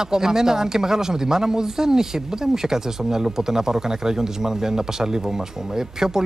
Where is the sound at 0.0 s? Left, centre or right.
Centre.